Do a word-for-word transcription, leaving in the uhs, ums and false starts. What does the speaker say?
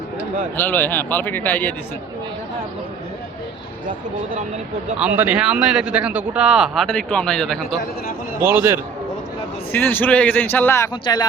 হেলাল ভাই, হ্যাঁ, পারফেক্ট একটা আইডিয়া দিচ্ছেন। আজকে বলদের আমদানি পর্যাপ্ত। আমদানি, হ্যাঁ, আমদানিটা একটু দেখান তো, গোটা হাটের একটু আমদানিটা দেখান তো। বলদের সিজন শুরু হয়ে গেছে ইনশাল্লাহ, এখন চাইলে।